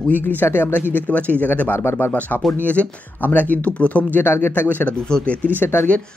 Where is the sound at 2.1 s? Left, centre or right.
Left.